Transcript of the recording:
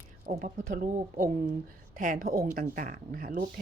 องค์พระพุทธรูปองค์แทนพระองค์ต่างๆนะคะรูปแท